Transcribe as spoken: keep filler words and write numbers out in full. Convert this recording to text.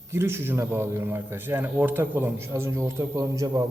Giriş ucuna bağlıyorum arkadaşlar. Yani ortak olan uç. Az önce ortak olan uca bağladım.